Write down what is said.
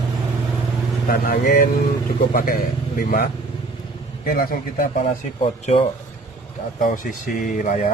Dan angin cukup pakai 5. Oke, langsung kita panasi pojok atau sisi layar.